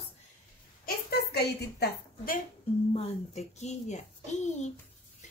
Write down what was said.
Estas galletitas de mantequilla y